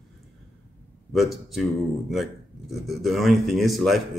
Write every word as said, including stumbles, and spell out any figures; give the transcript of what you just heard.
But to like the, the, the annoying thing is life.